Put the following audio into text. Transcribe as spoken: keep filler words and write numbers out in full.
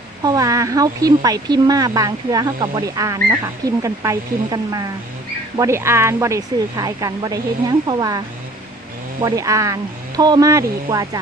เพราะว่าเฮาพิมพ์ไปพิมพ์มาบางเทื่อเฮาก็บ่ได้อ่านเนาะค่ะ พิมพ์กันไปพิมพ์กันมา บ่ได้อ่านบ่ได้ซื้อขายกันบ่ได้เฮ็ดหยังเพราะว่า บ่ได้อ่านโทรมาดีกว่าจ้ะ